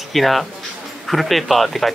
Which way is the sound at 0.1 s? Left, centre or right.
Centre.